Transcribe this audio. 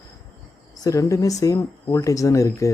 சரி, ரெண்டுமே same voltage தானே இருக்குது.